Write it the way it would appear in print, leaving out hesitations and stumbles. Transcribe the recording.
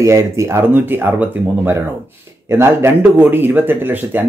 5,663 മരണവും. എന്നാൽ 2,28,50,000.